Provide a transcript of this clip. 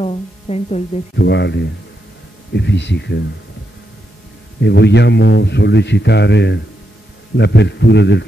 Sento il Spirituali e fisiche, e vogliamo sollecitare l'apertura del